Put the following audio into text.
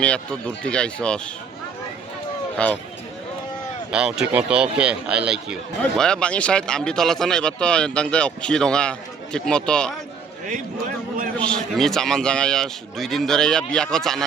এত দূর থেকে আইসস, খাও খাও ঠিক মতো। Okay, I like you. Boya bangi side ambi tola sana এবার তো দাংদে অক্ষি দঙা ঠিক মতো। Mi chaman janga ya 2 din dhore ya biya ko chana।